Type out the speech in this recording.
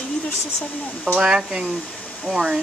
Maybe there's still 7 Up. Black and orange.